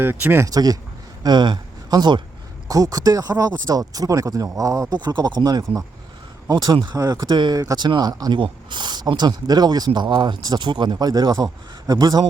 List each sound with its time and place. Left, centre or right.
0.0 s speech: right
0.4 s speech: right
1.2 s speech: right
2.6 s speech: right
4.9 s a man's voice: right
7.5 s speech: right
7.8 s speech: right
11.0 s a man's voice: right